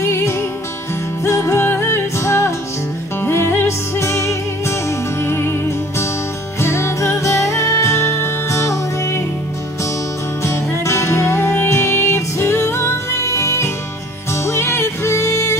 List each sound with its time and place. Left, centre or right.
0.0 s music: left
10.4 s music: left